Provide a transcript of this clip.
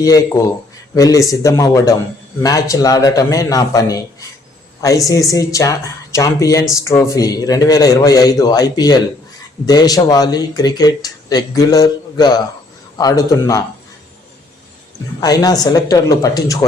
సీఏకు వెళ్లి సిద్ధమవ్వడం, మ్యాచ్ లాడటమే నా పని. ICC champions trophy 2025, IPL, దేశవాళీ క్రికెట్ రెగ్యులర్గా ఆడుతున్నా. అయినా సెలెక్టర్లు పట్టించుకోలేదు.